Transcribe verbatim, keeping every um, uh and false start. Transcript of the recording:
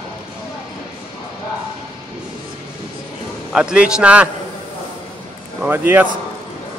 Отлично. Молодец.